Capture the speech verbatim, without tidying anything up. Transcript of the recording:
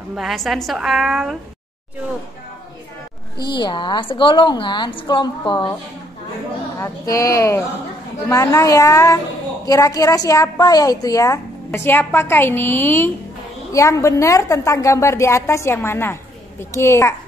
Pembahasan soal. Cuk. Iya, segolongan, sekelompok. Oke. Gimana ya? Kira-kira siapa ya itu ya? Siapakah ini? Yang benar tentang gambar di atas yang mana? Pikir.